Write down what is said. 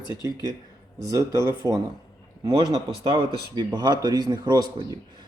Тільки з телефона. Можна поставити собі багато різних розкладів.